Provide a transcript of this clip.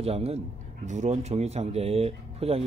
포장은 누런 종이상자에 포장이.